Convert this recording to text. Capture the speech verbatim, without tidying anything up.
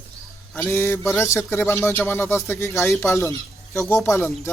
आणि बऱ्याच शेतकरी बांधवांच्या मनात असतं की गाई पालन किंवा गोपालन.